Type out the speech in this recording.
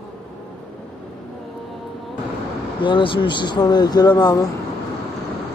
Yana shu ishxonaga kelamanmi?